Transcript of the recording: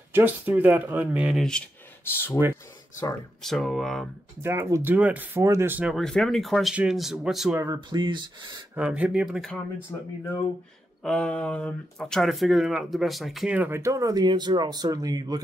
just through that unmanaged switch. Sorry. So that will do it for this network. If you have any questions whatsoever, please hit me up in the comments. Let me know. I'll try to figure them out the best I can. If I don't know the answer, I'll certainly look